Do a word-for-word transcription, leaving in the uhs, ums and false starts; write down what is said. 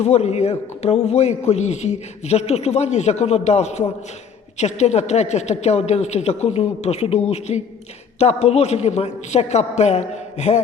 Створення правової колізії в застосуванні законодавства, частина третя стаття одинадцять Закону про судоустрій та положеннями Ц К П Г.